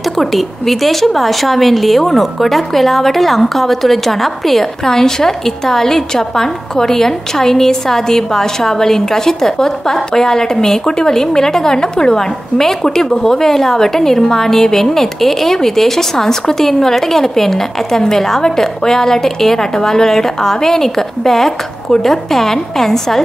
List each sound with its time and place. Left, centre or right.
0.2 s speech: centre
4.8 s a woman's voice: centre